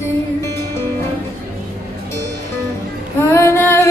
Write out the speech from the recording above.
I never.